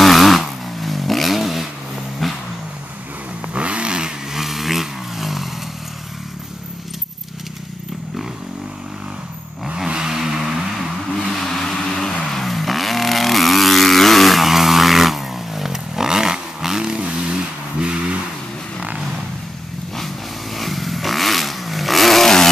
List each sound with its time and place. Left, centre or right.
0.0 s vehicle: centre
2.2 s a sound: centre
3.5 s vehicle: right
4.4 s vehicle: centre
9.8 s vehicle: centre
11.2 s vehicle: centre; by 17.9 s right
20.5 s a sound: centre